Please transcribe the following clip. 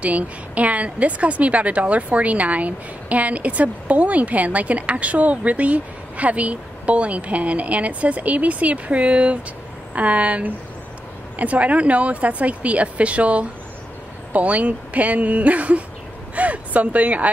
And this cost me about $1.49, and it's a bowling pin, like an actual really heavy bowling pin, and it says ABC approved. And so I don't know if that's like the official bowling pin something.